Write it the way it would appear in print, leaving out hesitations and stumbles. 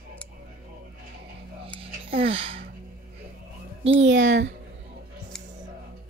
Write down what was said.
Nee.